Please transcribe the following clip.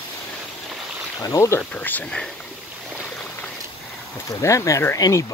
An older person. But for that matter, anybody.